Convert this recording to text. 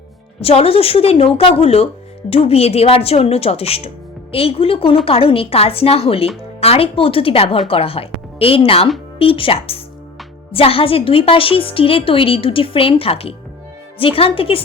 জলদস্যুদের নৌকাগুলো ডুবিয়ে দেওয়ার জন্য যথেষ্ট। এইগুলো কোনো কারণে কাজ না হলে আরেক পদ্ধতি ব্যবহার করা হয়, এর নাম পি ট্র্যাপস। জাহাজের দুই পাশেই স্টিলের তৈরি দুটি ফ্রেম থাকে, যেখান থেকে।